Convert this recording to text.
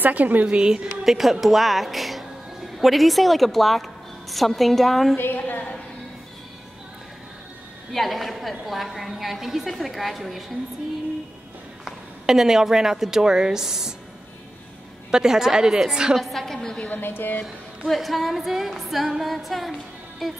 Second movie, they put black. What did he say? Like a black something down? They had to put black around here. I think he said for the graduation scene. And then they all ran out the doors. But they had to edit it, so. The second movie when they did, what time is it? Summertime. It's